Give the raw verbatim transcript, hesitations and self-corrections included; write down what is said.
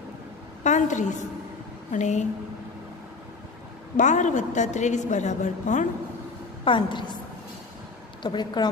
પાંત્રીસ અને બાર વત્તા ત્રેવીસ બરાબર પણ પાંત્રીસ. તો આપણે ક્રમ.